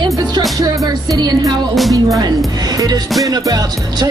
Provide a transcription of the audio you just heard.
Infrastructure of our city and how it will be run. It has been about.